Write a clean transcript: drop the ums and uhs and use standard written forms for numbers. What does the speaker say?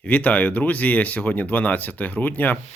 Вітаю, друзі! Сьогодні 12 грудня.